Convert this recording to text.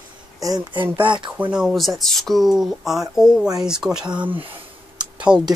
And back when I was at school, I always got told